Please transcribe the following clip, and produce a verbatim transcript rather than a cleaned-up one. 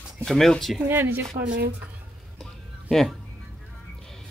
Een kameeltje. Ja, die is ook wel leuk. Ja.